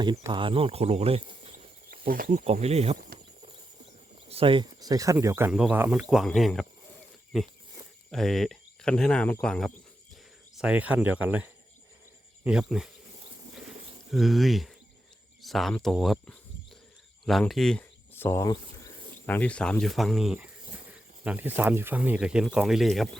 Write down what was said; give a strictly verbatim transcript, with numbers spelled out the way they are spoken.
เห็นปลานอนโคโลเลย โอ้โหกล่องไอเล่ครับ ใส่ใส่ขั้นเดียวกันเพราะว่ามันกว้างแห้งครับ นี่ ไอ้ขั้นที่หน้ามันกว้างครับ ใส่ขั้นเดียวกันเลย นี่ครับนี่ เฮ้ย สามตัวครับ หลังที่สอง หลังที่สามอยู่ฝั่งนี้ หลังที่สามอยู่ฝั่งนี้ก็เห็นกองไอเล่ครับ